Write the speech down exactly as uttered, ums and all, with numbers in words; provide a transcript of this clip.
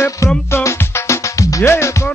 De pronto, y ella.